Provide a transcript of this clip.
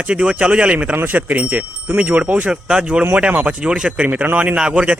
दिवस चालू झाले मित्रांनो शेतकऱ्यांचे. तुम्ही जोड पाहू शकता, जोड मोठ्या मापाची जोड शेतकरी मित्रांनो आणि नागोर.